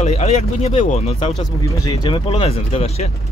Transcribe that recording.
Ale jakby nie było, no cały czas mówimy, że jedziemy Polonezem, zgadzasz się?